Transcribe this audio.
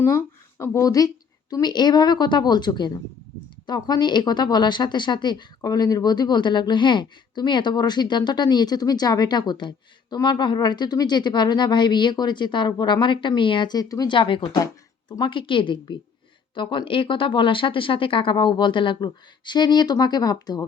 শুনো বৌদি, তুমি এভাবে কথা বলছো কেন? তখনই এ কথা বলার সাথে সাথে কমলিনীর বৌদি বলতে লাগলো, হ্যাঁ তুমি এত বড় সিদ্ধান্তটা নিয়েছো, তুমি যাবেটা কোথায়? তোমার বাপের বাড়িতে তুমি যেতে পারবে না, ভাই বিয়ে করেছে, তার উপর আমার একটা মেয়ে আছে, তুমি যাবে কোথায়? তোমাকে কে দেখবে? তখন এই কথা বলার সাথে সাথে কাকাবাবু বলতে লাগলো, সে নিয়ে তোমাকে ভাবতে হবে।